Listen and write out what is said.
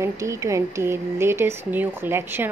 2020 latest new collection.